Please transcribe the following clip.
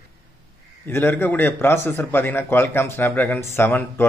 இதில் இருக்கக்கூடிய ப்ராசஸர் பார்த்தீங்கன்னா Qualcomm Snapdragon 712.